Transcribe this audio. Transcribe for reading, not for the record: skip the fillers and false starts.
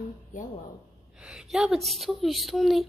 Yellow. Yeah, but still, you still need.